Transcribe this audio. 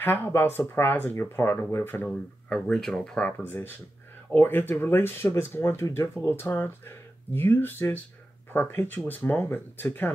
How about surprising your partner with an original proposition? Or if the relationship is going through difficult times, use this propitious moment to kind